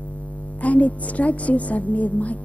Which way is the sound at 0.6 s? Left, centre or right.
Left.